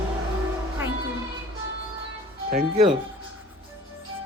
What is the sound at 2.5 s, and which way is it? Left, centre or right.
Speech, right.